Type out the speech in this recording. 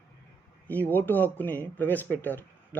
ఈ ఓటు హక్కుని ప్రవేశపెట్టారు.